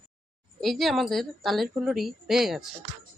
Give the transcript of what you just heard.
এই যে আমাদের তালের ফুলুরি হয়ে গেছে।